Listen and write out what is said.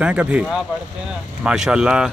हैं कभी? हाँ, पढ़ते हैं। माशाल्लाह।